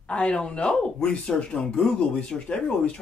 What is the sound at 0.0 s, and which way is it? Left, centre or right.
Speech, left.